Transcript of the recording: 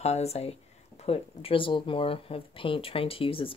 I drizzled more of the paint, trying to use as